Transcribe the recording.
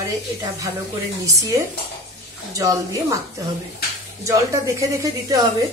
এটা ভালো করে মিশিয়ে জল দিয়ে মাখতে হবে। জলটা দেখে দেখে দিতে হবে।